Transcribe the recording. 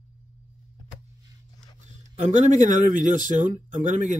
I'm gonna make another video soon. I'm gonna make